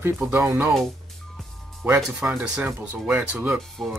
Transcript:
People don't know where to find the samples or where to look for.